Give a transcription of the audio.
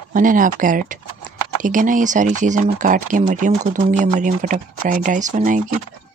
1.5 carat, ठीक है ना। ये सारी चीज़ें मैं काट के मरियम को दूँगी, मरियम फटाफट फ्राइड राइस बनाएगी।